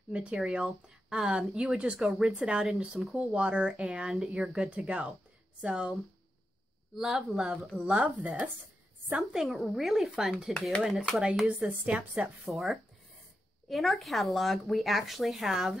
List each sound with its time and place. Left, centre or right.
0.1 s speech: centre
0.4 s speech: centre
3.3 s speech: centre
4.6 s speech: right
7.0 s speech: centre
7.8 s speech: centre
9.1 s speech: centre
11.8 s speech: right
12.4 s speech: centre